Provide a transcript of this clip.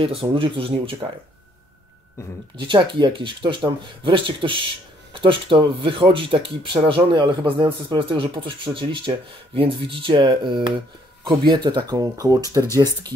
To są ludzie, którzy z niej uciekają. Dzieciaki jakieś, ktoś tam, wreszcie ktoś, kto wychodzi taki przerażony, ale chyba zdający sobie sprawę z tego, że po coś przylecieliście, więc widzicie kobietę taką koło 40.